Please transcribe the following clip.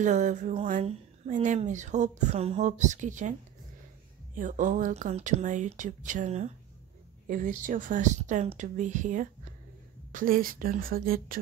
Hello everyone, my name is Hope from Hope's Kitchen. You're all welcome to my YouTube channel. If it's your first time to be here, please don't forget to